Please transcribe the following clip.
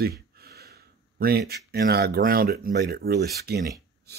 wrench, and I ground it and made it really skinny.